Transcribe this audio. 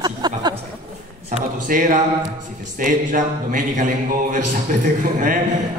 Sì, sabato sera si festeggia, domenica l'hangover, sapete com'è.